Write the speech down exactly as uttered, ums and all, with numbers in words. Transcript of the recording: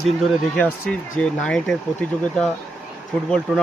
দিন ধরে দেখে আসছি যে নাইটের প্রতিযোগিতা ফুটবল টুর্নামেন্ট।